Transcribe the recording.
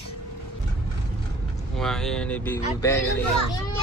Wow, here in the be we back in the.